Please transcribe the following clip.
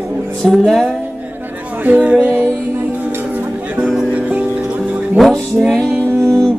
To let the rain washing.